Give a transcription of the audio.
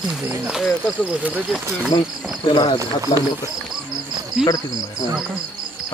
मग त्याला हात लागले. काढ तिथून बाहेर.